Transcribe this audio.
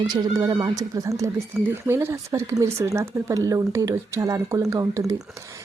చేయడం ద్వారా మానసిక ప్రశాంతత లభిస్తుంది. మీనరాశి వారికి మీరు సృజనాత్మక పనుల్లో ఉంటే ఈరోజు చాలా అనుకూలంగా ఉంటుంది.